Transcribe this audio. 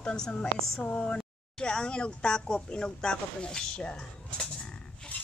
Sang maison. Siya ang inugtakop, inugtakop na siya.